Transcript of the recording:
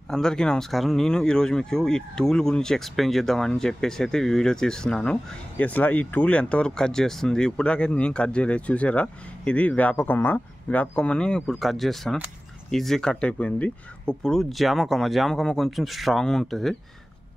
అందరికీ నమస్కారం. నేను ఈరోజు మీకు ఈ టూల్ గురించి ఎక్స్ప్లెయిన్ చేద్దామని చెప్పేసి అయితే వీడియో తీస్తున్నాను. అసలు ఈ టూల్ ఎంతవరకు కట్ చేస్తుంది, ఇప్పుడు దాకా అయితే నేను కట్ చేయలేదు. చూసారా, ఇది వేపకొమ్మని ఇప్పుడు కట్ చేస్తాను. ఈజీ కట్ అయిపోయింది. ఇప్పుడు జామకొమ్మ కొంచెం స్ట్రాంగ్ ఉంటుంది.